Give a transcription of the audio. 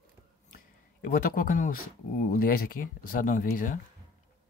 Eu vou estar colocando o LEDs aqui, usado uma vez já.